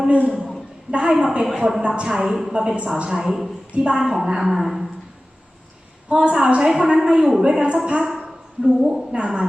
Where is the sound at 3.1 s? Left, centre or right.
Centre.